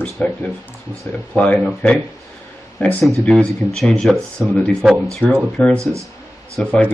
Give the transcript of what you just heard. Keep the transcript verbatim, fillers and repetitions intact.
Perspective. So we'll say apply and OK. Next thing to do is you can change up some of the default material appearances. So if I go